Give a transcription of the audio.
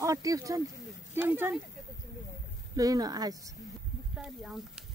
अँ, टिप्छ नि, टिप्छ नि। लु हिँड, आइस, बिस्तारै आउनु।